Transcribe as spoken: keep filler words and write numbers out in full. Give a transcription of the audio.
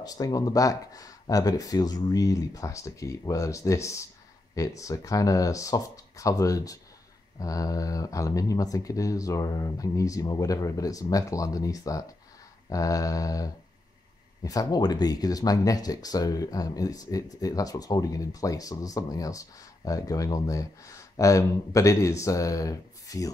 Thing on the back, uh, but it feels really plasticky, whereas this, it's a kind of soft covered uh, aluminium, I think it is, or magnesium or whatever, but it's metal underneath that. Uh, in fact, what would it be? Because it's magnetic, so um, it's, it, it, that's what's holding it in place. So there's something else uh, going on there. Um, but it is uh, feels.